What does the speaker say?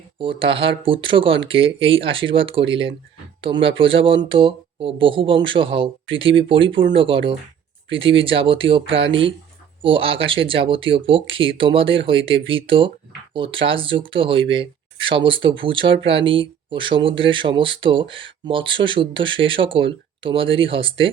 ও তাহার পুত্রগণকে এই আশীর্বাদ করিলেন, তোমরা প্রজাবন্ত ও বহুবংশ হও, পৃথিবী পরিপূর্ণ করো। পৃথিবীর যাবতীয় প্রাণী ও আকাশের যাবতীয় পক্ষী তোমাদের হইতে ভীত ও ত্রাসযুক্ত হইবে। সমস্ত ভূচর প্রাণী ও সমুদ্রের সমস্ত মৎস্যশুদ্ধ সে সকল তোমাদেরই হস্তে।